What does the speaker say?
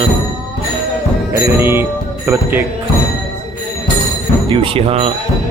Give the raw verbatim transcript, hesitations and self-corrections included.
या ठिकाणी प्रत्येक दिवशी हा.